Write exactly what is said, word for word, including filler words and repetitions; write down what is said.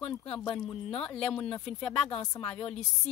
Konn pran bann moun nan, lè moun nan fin fè bagay ansanm avè w, li.